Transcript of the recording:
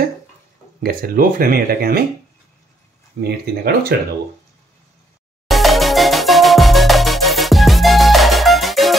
গ্যাসের লো ফ্লেমে এটাকে আমি মিনিট 3 আরও ছেড়ে দেবো।